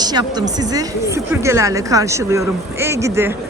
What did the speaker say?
Yaptım, sizi süpürgelerle karşılıyorum. Ey gidi.